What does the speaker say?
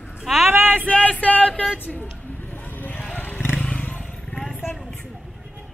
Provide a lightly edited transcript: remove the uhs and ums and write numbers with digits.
Aba sɛ kekyi. 17.